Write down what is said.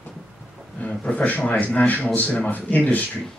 Professionalized national cinema industry.